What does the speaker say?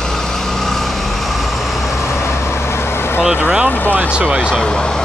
Followed around by 2801.